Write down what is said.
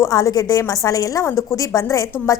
ಆಲೂಗೆಡ್ಡೆ ಮಸಾಲೆ ಎಲ್ಲ ಒಂದು ಕುದಿ ಬಂದರೆ ತುಂಬ.